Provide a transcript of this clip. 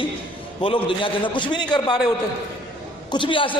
वो लोग दुनिया के अंदर कुछ भी नहीं कर पा रहे होते, कुछ भी हासिल।